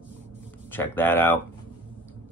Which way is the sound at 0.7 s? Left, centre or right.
Centre.